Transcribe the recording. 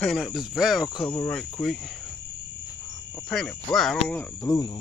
Paint up this valve cover right quick. I paint it black. I don't want it blue no